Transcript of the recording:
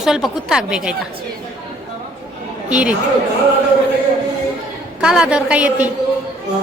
ಸ್ವಲ್ಪ ಕುತ್ತಾಗಬೇಕಾಯ್ತಾ ಈ ರೀತಿ. ಕಾಲಾದವ್ರ ಕೈ ಎತ್ತಿ.